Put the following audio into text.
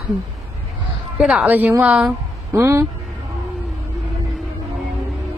别打了，行吗？嗯。